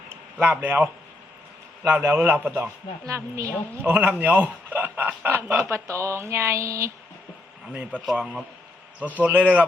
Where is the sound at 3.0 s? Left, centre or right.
Right.